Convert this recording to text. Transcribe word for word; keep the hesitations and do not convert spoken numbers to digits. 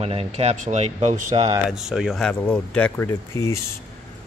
I'm gonna encapsulate both sides so you'll have a little decorative piece.